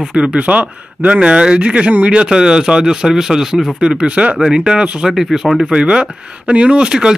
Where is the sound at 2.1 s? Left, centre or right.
Centre.